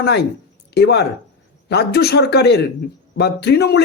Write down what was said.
এবার রাজ্য সরকারের বা তৃণমূলের।